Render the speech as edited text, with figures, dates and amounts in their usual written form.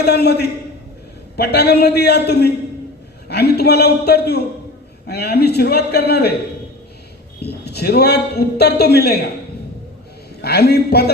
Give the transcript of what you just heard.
मैदानमध्ये, पटांगणमध्ये या तुम्ही, आम्ही तुम्हाला उत्तर देऊ आणि आम्ही सुरुवात करणार आहे. सुरुवात, उत्तर तो मिलेगा. आम्ही पद.